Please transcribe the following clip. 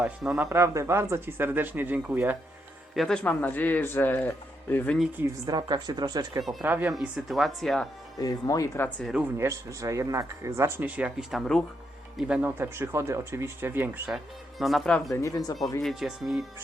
No naprawdę bardzo Ci serdecznie dziękuję. Ja też mam nadzieję, że wyniki w zdrapkach się troszeczkę poprawią i sytuacja w mojej pracy również, że jednak zacznie się jakiś tam ruch i będą te przychody oczywiście większe. No naprawdę, nie wiem, co powiedzieć, jest mi